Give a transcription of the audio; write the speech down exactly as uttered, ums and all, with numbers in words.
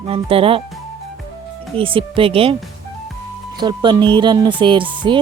ನಂತರ ಈ ಸಿಪ್ಪೆಗೆ ಸ್ವಲ್ಪ ನೀರನ್ನು ಸೇರಿಸಿ.